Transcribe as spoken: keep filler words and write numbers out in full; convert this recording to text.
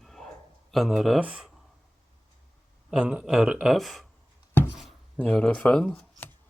N R F, N R F, nie R F N.